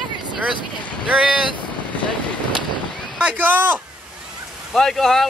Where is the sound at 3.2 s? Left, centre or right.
Centre.